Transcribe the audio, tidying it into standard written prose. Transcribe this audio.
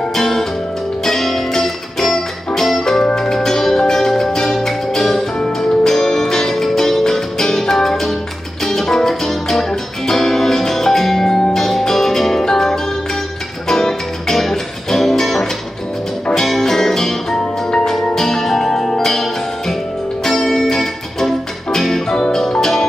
(no speech)